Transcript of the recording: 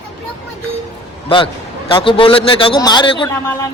बघ, काकू बोलत नाही. काकू मार एकूण. मला.